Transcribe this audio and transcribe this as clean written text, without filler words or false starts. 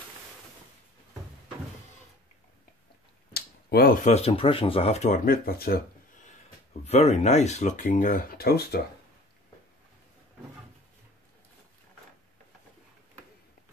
Well, first impressions, I have to admit that's a very nice looking toaster.